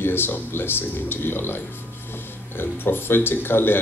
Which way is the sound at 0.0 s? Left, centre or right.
Left.